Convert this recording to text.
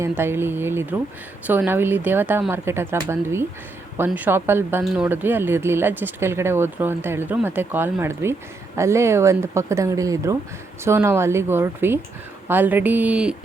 ಅಂತ ಹೇಳಿ ಹೇಳಿದರು. ಸೊ ನಾವಿಲ್ಲಿ ದೇವತಾ ಮಾರ್ಕೆಟ್ ಹತ್ರ ಬಂದ್ವಿ. ಒಂದು ಶಾಪಲ್ಲಿ ಬಂದು ನೋಡಿದ್ವಿ, ಅಲ್ಲಿ ಇರಲಿಲ್ಲ. ಜಸ್ಟ್ ಕೆಳಗಡೆ ಹೋದರು ಅಂತ ಹೇಳಿದ್ರು. ಮತ್ತು ಕಾಲ್ ಮಾಡಿದ್ವಿ, ಅಲ್ಲೇ ಒಂದು ಪಕ್ಕದ ಅಂಗಡೀಲಿದ್ದರು. ಸೊ ನಾವು ಅಲ್ಲಿಗೆ ಹೊರಟ್ವಿ ಆಲ್ರೆಡಿ.